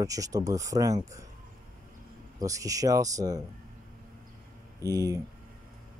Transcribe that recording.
Короче, чтобы Фрэнк восхищался и.